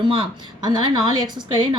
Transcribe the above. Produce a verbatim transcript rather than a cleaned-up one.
வருமா? அதனால நாலு எக்ஸ் ஸ்கொயரையும்.